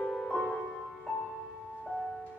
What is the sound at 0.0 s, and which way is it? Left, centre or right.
Music, centre.